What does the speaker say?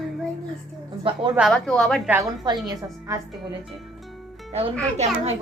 ওর বাবাকে ও আবার ড্রাগন ফল নিয়ে আসতে বলেছে। ড্রাগন ফল কেমন হয়?